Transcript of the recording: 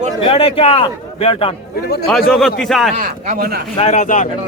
বেড়েকা বেলটান হয় জগৎ পিছায় 4000।